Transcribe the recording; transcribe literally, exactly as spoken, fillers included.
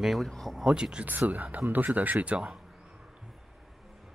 面有好好几只刺猬啊，它们都是在睡觉。